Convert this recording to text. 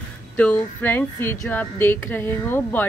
तो फ्रेंड्स, ये जो आप देख रहे हो।